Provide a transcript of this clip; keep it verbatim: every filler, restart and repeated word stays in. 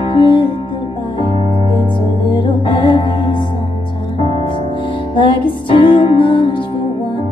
That life gets a little heavy sometimes, like it's too much for one.